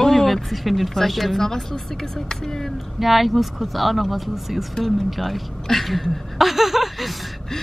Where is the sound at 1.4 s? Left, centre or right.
Centre.